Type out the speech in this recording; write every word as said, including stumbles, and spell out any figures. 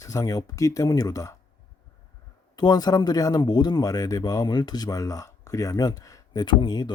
세상에 없기 때문이로다. 또한 사람들이 하는 모든 말에 네 마음을 두지 말라. 그리하면 네 종이.